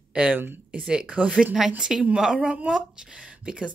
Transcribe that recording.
Is it COVID-19 moron watch? Because